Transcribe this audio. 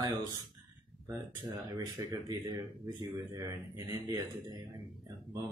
Miles, but I wish I could be there with you there in India today. I'm at the moment.